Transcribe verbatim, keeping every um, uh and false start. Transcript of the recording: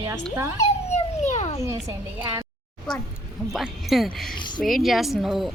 చేస్తా, తినేసేయండి. అబ్బా, వెయిట్ చేస్తున్నావు.